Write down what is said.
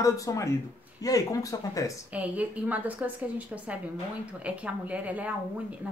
Do seu marido. E aí, como que isso acontece? E uma das coisas que a gente percebe muito é que a mulher, ela é a única, na